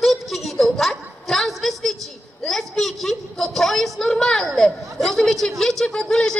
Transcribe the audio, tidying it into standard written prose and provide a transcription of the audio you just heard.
Prostytutki idą, tak? Transwestyci, lesbijki, to jest normalne. Rozumiecie, wiecie w ogóle, że